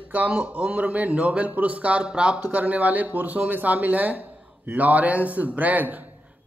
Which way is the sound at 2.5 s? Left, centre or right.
Right.